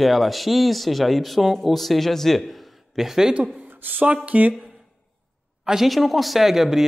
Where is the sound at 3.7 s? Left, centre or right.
Right.